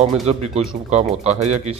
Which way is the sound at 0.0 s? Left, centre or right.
Centre.